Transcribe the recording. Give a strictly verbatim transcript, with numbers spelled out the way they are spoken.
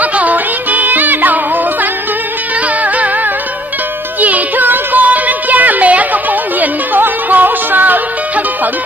Tội nghĩa đầu xanh. Vì thương con nên cha mẹ không muốn nhìn con khổ sở, thân phận.